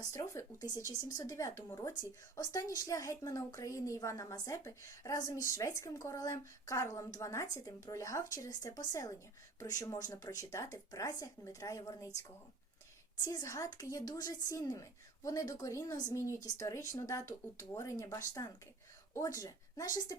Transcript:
Катастрофи у 1709 році останній шлях гетьмана України Івана Мазепи разом із шведським королем Карлом XII пролягав через це поселення, про що можна прочитати в працях Дмитра Яворницького. Ці згадки є дуже цінними, вони докорінно змінюють історичну дату утворення Баштанки. Отже, наше